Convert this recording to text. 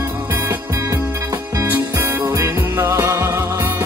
지나버린 날.